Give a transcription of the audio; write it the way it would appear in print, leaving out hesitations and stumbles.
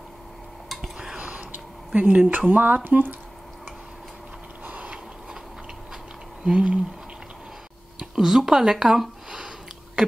Wegen den Tomaten. Super lecker.